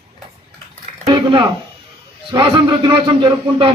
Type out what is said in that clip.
తారీఖున స్వాతంత్ర దినోత్సవం జరుపుకుంటాం.